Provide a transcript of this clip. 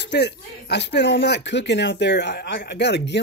I spent all night cooking out there. I got a